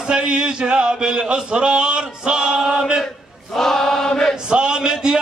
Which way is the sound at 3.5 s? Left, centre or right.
Centre.